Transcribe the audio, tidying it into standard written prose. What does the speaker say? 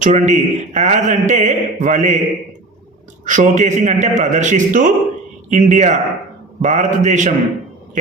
చూడండి, యాజ్ అంటే వలే, షోకేసింగ్ అంటే ప్రదర్శిస్తూ, ఇండియా భారతదేశం.